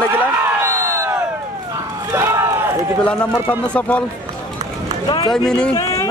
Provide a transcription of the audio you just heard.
यति बेला number थप्न सफल जैमिनी।